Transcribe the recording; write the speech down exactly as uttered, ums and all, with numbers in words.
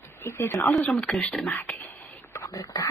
Ik deed van alles om het knus te maken. Ik brandde.